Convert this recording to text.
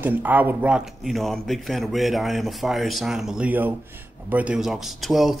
I would rock. You know, I'm a big fan of red. I am a fire sign. I'm a Leo. My birthday was August 12th.